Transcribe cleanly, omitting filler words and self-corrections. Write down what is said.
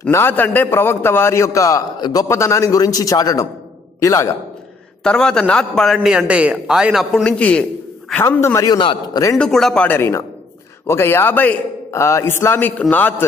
North అంటే ప్రవక్త వారి యొక్క గొప్పతనాన్ని గురించి చాటడం ఇలాగా. తర్వాత నాత్ పాడండి అంటే ఆయన అప్పటి నుంచి హమ్ద్ మరియు నాత్ రెండు కూడా పాడారు. ఈయన ఒక 50 ఇస్లామిక్ నాత్.